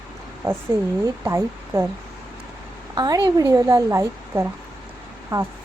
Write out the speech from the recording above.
असे टाईप कर आणि व्हिडिओला लाईक करा. हा.